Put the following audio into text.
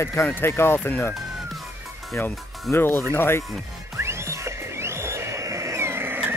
To kind of take off in the middle of the night and.